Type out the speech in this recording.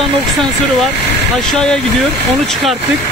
NOx sensörü var. Aşağıya gidiyor. Onu çıkarttık.